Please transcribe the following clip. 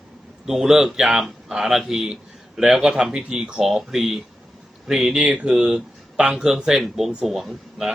ดูฤกษ์ยามหานาที แล้วก็ทำพิธีขอพลี พลีนี่คือตั้งเครื่องเส้นบวงสรวงนะ